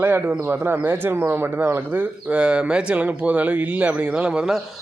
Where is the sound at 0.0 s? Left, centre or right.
Right.